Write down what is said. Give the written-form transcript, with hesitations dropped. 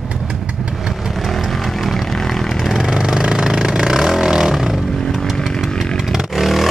(no speech)